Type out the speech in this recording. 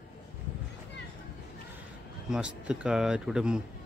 ମସ୍ତ ଏଠି ଗୋଟେ।